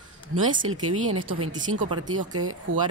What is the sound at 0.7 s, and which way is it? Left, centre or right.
Speech, right.